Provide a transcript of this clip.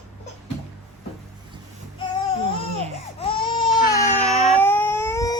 งอแง ครับ